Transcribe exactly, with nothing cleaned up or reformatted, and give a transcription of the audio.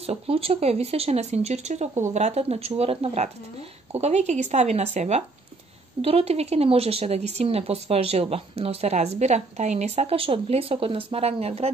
Со клуче кое висеше на синџирчето околу вратот на чуварот на вратата. Кога веќе ги стави на себе, Дороти веќе не можеше да ги симне по своја желба, но се разбира, таа и не сакаше од блесокот на Смарагдниот град.